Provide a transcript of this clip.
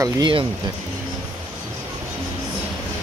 Caliente.